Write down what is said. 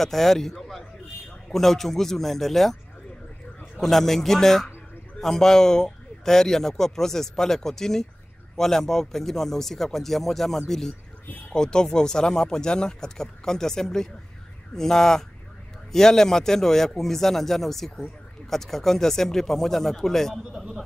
Tayari kuna uchunguzi unaendelea, kuna mengine ambayo tayari yanakuwa process pale kotini, wale ambao pengine wamehusika kwa njia moja ama mbili kwa utovu wa usalama hapo jana katika County Assembly, na yale matendo ya kuumizana jana usiku katika County Assembly pamoja na kule.